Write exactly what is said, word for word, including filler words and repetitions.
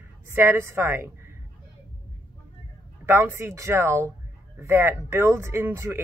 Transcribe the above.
Satisfying bouncy gel that builds into a